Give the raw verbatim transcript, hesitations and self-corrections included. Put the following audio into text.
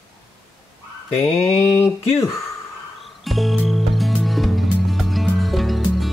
Thank you!